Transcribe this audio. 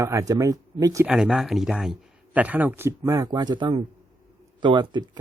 อาจจะไม่คิดอะไรมากอันนี้ได้ แต่ถ้าเราคิดมากว่าจะต้อง ตัวติด